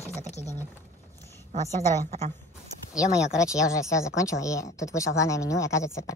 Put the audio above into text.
За такие деньги. Вот, всем здоровья, пока. Ё-моё, короче, я уже все закончил, и тут вышел главное меню, и оказывается,